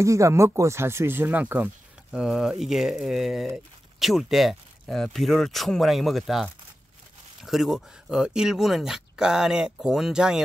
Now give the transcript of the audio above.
자기가 먹고 살 수 있을 만큼 이게 키울 때 비료를 충분하게 먹었다. 그리고 일부는 약간의 고온장애.